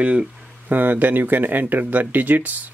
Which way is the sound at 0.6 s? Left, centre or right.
Right.